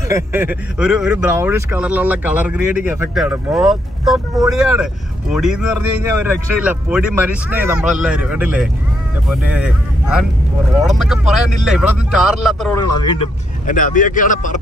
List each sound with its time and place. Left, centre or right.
0.1 s speech: centre; by 14.6 s left